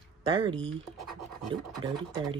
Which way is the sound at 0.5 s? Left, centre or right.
Centre.